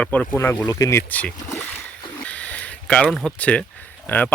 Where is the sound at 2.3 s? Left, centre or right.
Left.